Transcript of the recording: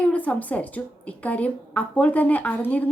സംസാരിച്ചു. ഇക്കാര്യം അപ്പോൾ തന്നെ അറിഞ്ഞിരുന്നു.